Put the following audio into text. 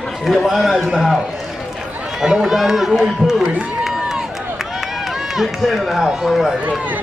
Any Illini's in the house? I know we're down here at IUPUI. Big Ten in the house, all right.